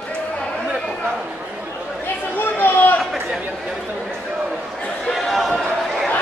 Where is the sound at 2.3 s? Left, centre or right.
Left.